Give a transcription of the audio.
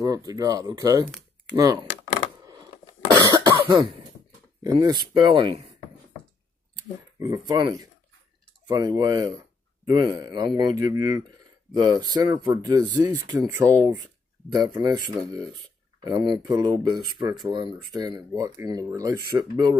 Up to God, okay? Now, in this spelling, there's a funny, funny way of doing it. And I'm going to give you the Center for Disease Control's definition of this. And I'm going to put a little bit of spiritual understanding what in the relationship builder.